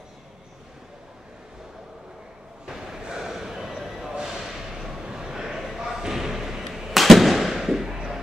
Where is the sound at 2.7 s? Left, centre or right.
Centre.